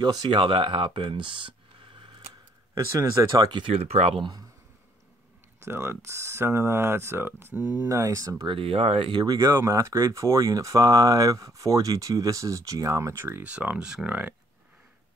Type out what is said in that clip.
You'll see how that happens as soon as I talk you through the problem. So let's center that so it's nice and pretty. All right, here we go. Math grade 4, unit 5, 4G2. This is geometry. So I'm just going to write